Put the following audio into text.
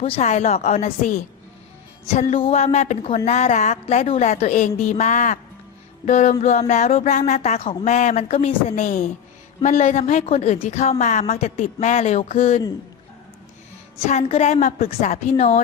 ผู้ชายหลอกเอานะสิ ฉันรู้ว่าแม่เป็นคนน่ารักและดูแลตัวเองดีมาก โดยรวมๆแล้วรูปร่างหน้าตาของแม่มันก็มีเสน่ห์ มันเลยทำให้คนอื่นที่เข้ามามักจะติดแม่เร็วขึ้น ฉันก็ได้มาปรึกษาพี่โน้ต